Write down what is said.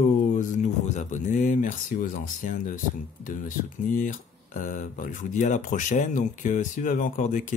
Aux nouveaux abonnés, merci aux anciens de me soutenir. Je vous dis à la prochaine. Donc si vous avez encore des questions,